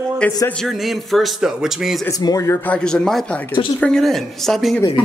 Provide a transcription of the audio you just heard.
It says your name first though, which means it's more your package than my package. So just bring it in. Stop being a baby.